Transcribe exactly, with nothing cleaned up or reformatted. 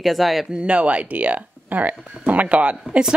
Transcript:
Because I have no idea. All right. Oh my God. It's not.